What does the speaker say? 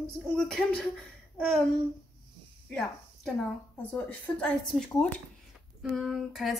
Ein bisschen umgekämmt. Ja, genau. Also ich finde es eigentlich ziemlich gut. Kann jetzt